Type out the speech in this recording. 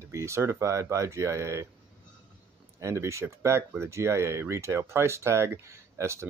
To be certified by GIA and to be shipped back with a GIA retail price tag.